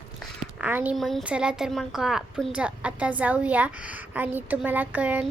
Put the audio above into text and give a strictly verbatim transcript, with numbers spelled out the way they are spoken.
आणि मग चला तर मग आपण जा आता जाऊया आणि तुम्हाला कळन.